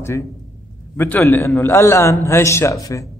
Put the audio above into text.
بتقول لي انه ال ln هاي الشقفة.